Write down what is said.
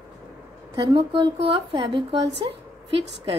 Thermocol को आप फेविकॉल से फिक्स कर।